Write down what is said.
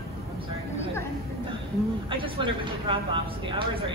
I'm sorry. Go ahead. I just wondered with the drop-off, so the hours are